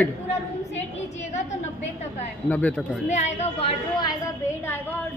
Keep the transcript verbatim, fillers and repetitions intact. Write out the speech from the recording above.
पूरा room set लीजिएगा तो नब्बे तक आएगा। नब्बे तक आएगा। उसमें आएगा वार्डरोब आएगा, बेड आएगा और।